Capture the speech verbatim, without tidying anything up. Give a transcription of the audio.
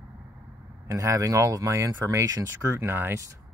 and having all of my information scrutinized.